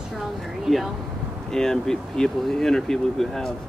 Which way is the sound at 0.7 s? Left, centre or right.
Centre.